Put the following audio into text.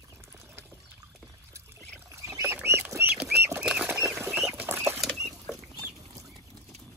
(no speech)